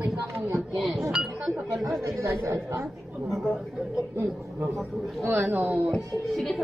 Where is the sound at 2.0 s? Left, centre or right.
Right.